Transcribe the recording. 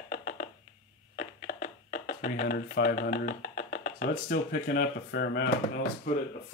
300, 500. So it's still picking up a fair amount. Now let's put it a